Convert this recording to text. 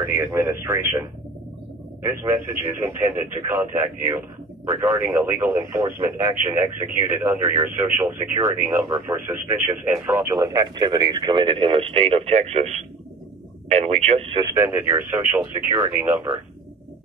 Administration. This message is intended to contact you regarding a legal enforcement action executed under your Social Security number for suspicious and fraudulent activities committed in the state of Texas. And we just suspended your Social Security number.